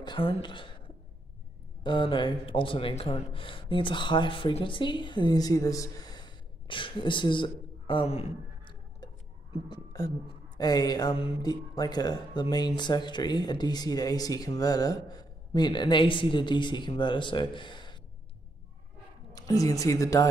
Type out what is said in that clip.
Current, no, alternating current. I think it's a high frequency, and you can see this. This is the main circuitry, a DC to AC converter. I mean, an AC to DC converter. So as you can see, the